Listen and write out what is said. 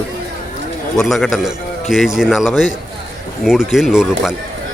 ఉర్లగడ్డలు కేజీ 40, 3 కేజీలు 100 రూపాయలు.